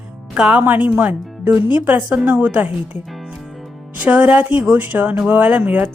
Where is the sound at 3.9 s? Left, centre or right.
Right.